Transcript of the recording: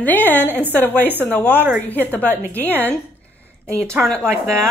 And then instead of wasting the water, you hit the button again and you turn it like that.